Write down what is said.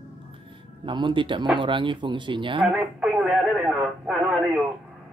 Namun tidak mengurangi fungsinya. Ane ping liyane nek no, anu ane yo.